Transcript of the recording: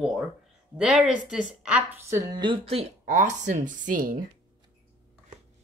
War, there is this absolutely awesome scene.